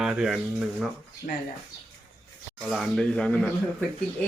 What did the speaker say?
เถื่อนหนึ่งเนาะ แม่นแหละ ข้าวหลามได้อีสังนั่นน่ะ เพิ่นกินเอ